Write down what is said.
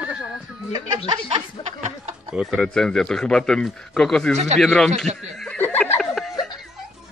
Nie może ci nie smakuje. Ot recenzja, to chyba ten kokos jest z Biedronki.